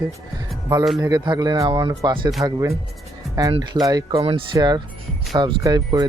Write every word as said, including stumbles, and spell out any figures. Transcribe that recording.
ভালো লেগে থাকলে আমার পাশে থাকবেন and like, comment, share, subscribe করে।